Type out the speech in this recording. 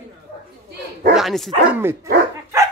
يعني 60 متر.